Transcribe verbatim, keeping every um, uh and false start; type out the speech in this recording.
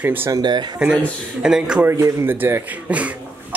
Cream sundae, and then and then Corey gave him the dick.